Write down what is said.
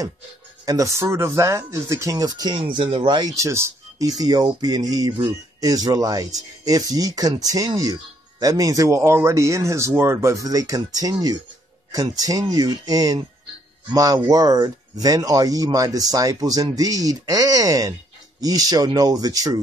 And the fruit of that is the King of Kings and the righteous Ethiopian Hebrew Israelites. If ye continue, that means they were already in his word, but if they continued in my word, then are ye my disciples indeed, and ye shall know the truth.